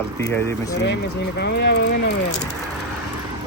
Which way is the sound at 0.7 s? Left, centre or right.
Left.